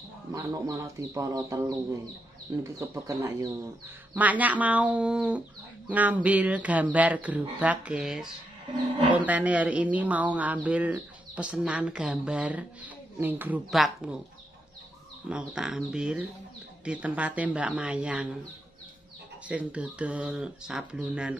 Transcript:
Manuk malah dipolo telu e. Niki kebeken yo. Maknya mau ngambil gambar gerobak, guys. Kontennya hari ini mau ngambil pesenan gambar ning gerobak lho. Mau tak ambil di tempatnya Mbak Mayang sing dodol sablonan.